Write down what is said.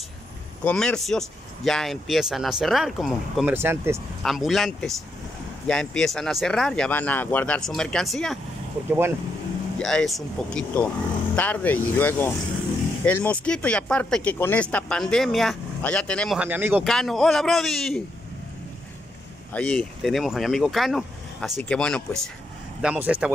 Comercios ya empiezan a cerrar, como comerciantes ambulantes ya empiezan a cerrar, ya van a guardar su mercancía, porque bueno, ya es un poquito tarde y luego el mosquito, y aparte que con esta pandemia, allá tenemos a mi amigo Cano. ¡Hola, Brody! Ahí tenemos a mi amigo Cano. Así que bueno, pues damos esta